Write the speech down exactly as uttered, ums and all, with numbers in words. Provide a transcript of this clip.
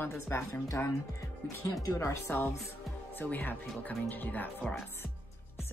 Want this bathroom done. We can't do it ourselves, so we have people coming to do that for us.